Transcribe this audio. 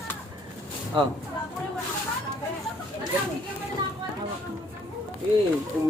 Oh. Eh,